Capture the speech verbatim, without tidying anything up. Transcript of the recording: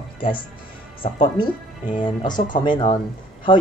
You guys support me, and also comment on how.